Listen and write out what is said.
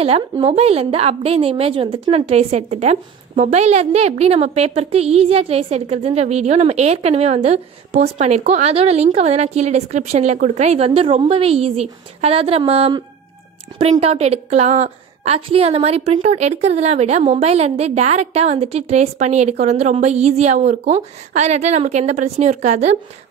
மொபைல்லேருந்து அப்படியே இந்த இமேஜ் வந்துட்டு நான் ட்ரேஸ் எடுத்துட்டேன். மொபைல்லேருந்து எப்படி நம்ம பேப்பருக்கு ஈஸியாக ட்ரேஸ் எடுக்கிறதுன்ற வீடியோ நம்ம ஏற்கனவே வந்து போஸ்ட் பண்ணியிருக்கோம். அதோட லிங்க்கை வந்து நான் கீழே டிஸ்கிரிப்ஷனில் கொடுக்குறேன். இது வந்து ரொம்பவே ஈஸி. அதாவது நம்ம பிரிண்ட் அவுட் எடுக்கலாம். ஆக்சுவலி அந்த மாதிரி பிரிண்ட் அவுட் எடுக்கிறதுலாம் விட மொபைல்லேருந்து டேரெக்டாக வந்துட்டு ட்ரேஸ் பண்ணி எடுக்கிறது வந்து ரொம்ப ஈஸியாகவும் இருக்கும். அதனால நம்மளுக்கு எந்த பிரச்சனையும் இருக்காது.